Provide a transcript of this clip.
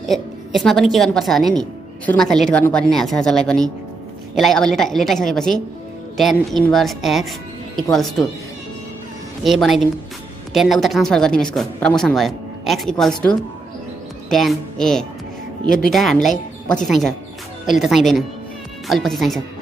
यसमा पनि के गर्नुपर्छ भने नि, सुरुमा त लेट गर्नु परि नै हाल्छ जसलाई पनि। यसलाई अब लेटाइसकेपछि tan inverse x equals to a बनाइदिउँ। टेनलाई उता ट्रान्सफर गरिदिउँ, यसको प्रमोसन भयो, x equals to tan A। यो दुइटा हामीलाई पछि चाहिन्छ, अहिले त चाहिँदैन, अलिक पछि चाहिन्छ।